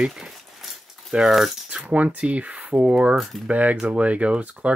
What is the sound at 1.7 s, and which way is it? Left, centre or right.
Speech, right.